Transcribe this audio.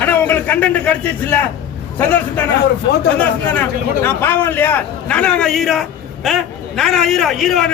ஆனா உங்களுக்கு கண்டென்ட் கிடைச்சிருச்சுல, சந்தோஷம் தானே? சந்தோஷம் தானே? நான் பாவம் இல்லையா? நானா ஹீரோ? நானா ஹீரோ? ஹீரோ.